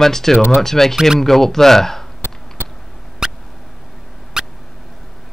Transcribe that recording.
Meant to do? I'm meant to make him go up there.